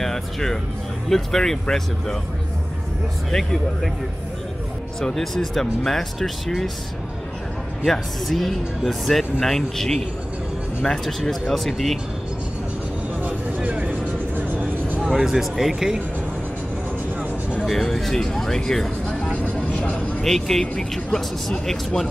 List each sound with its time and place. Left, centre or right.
0.0 s music: centre
1.0 s speech: centre
3.3 s speech: centre
5.0 s speech: centre
7.9 s speech: centre
13.2 s vehicle: right
15.2 s speech: centre
17.6 s speech: centre
19.3 s vehicle: left
20.2 s speech: centre